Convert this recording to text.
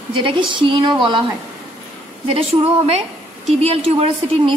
যেটাকে শিনও বলা হয়, যেটা শুরু হবে টিবিয়াল টিউবারোসিটির নিচ।